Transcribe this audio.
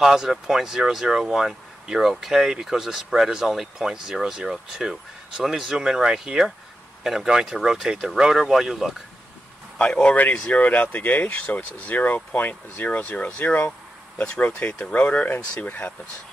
Positive 0.001, you're okay because the spread is only 0.002. So let me zoom in right here, and I'm going to rotate the rotor while you look. I already zeroed out the gauge, so it's 0.000. Let's rotate the rotor and see what happens.